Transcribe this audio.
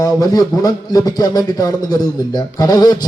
വലിയ ഗുണം ലഭിക്കാൻ വേണ്ടിയിട്ടാണെന്ന് കരുതുന്നില്ല. ഘടകകക്ഷി.